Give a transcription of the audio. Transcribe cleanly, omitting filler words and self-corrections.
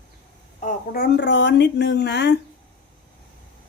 ออกร้อนๆนิดนึงนะ